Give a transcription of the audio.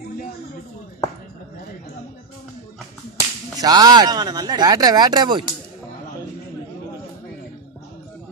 Shut. Battery പോയി.